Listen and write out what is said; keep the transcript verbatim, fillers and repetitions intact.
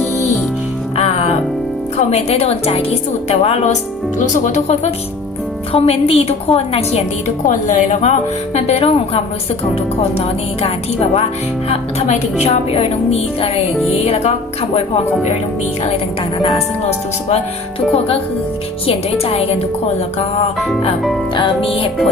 อ่าคอมเมนต์ได้โดนใจที่สุด แต่ว่าโรสรู้สึกว่าทุกคนก็ คอมเมนต์ดีทุกคนนะเขียนดีทุกคนเลย แล้วก็มันเป็นเรื่องของความรู้สึกของทุกคนเนาะในการที่แบบว่า ทำไมถึงชอบพี่เอิร์ธน้องมิกอะไรอย่างนี้ แล้วก็คำอวยพรของพี่เอิร์ธน้องมิกอะไรต่างๆนานาซึ่งเรารู้สึกว่าทุกคนก็คือเขียนด้วยใจกันทุกคนแล้วก็เอ่อเอ่อมีเหตุผล